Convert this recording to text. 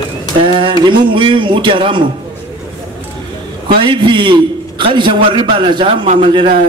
Limu mui muti aramo. Kwa hivi, kalisa warri bana sa, mama lera.